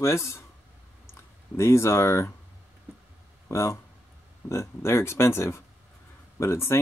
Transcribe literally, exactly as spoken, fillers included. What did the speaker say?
Swiss. These are, well, they're expensive, but at the same